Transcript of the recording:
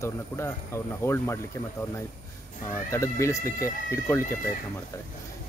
ಅವ್ರನ್ನ ಕೂಡ ಅವ್ರನ್ನ ಹೋಲ್ಡ್ ಮಾಡಲಿಕ್ಕೆ ಮತ್ತು ಅವ್ರನ್ನ ತಡೆದು ಬೀಳಿಸಲಿಕ್ಕೆ, ಹಿಡ್ಕೊಳ್ಳಿಕ್ಕೆ ಪ್ರಯತ್ನ ಮಾಡ್ತಾರೆ.